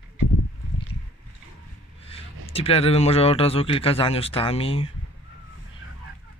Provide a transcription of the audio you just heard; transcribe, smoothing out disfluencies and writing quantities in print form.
Tiplery by może od razu kilka zaniósł tam i.